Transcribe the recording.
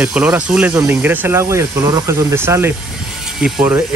El color azul es donde ingresa el agua y el color rojo es donde sale. Y por